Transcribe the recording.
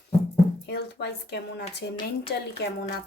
Health wise কেমন আছে, mentally কেমন আছে।